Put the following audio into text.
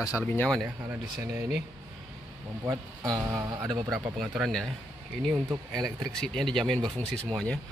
Rasa lebih nyaman ya, karena desainnya ini membuat ada beberapa pengaturannya. Ini untuk electric seatnya dijamin berfungsi semuanya.